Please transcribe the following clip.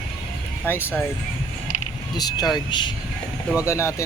High side. Discharge. Luwagan natin.